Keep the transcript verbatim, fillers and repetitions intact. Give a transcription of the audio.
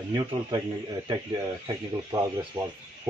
Neutral techni- uh, tech, uh, technical progress was.